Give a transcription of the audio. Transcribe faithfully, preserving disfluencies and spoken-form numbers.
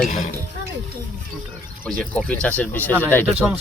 ওই যে কফি চাষের বিষয় যেটা, এটা।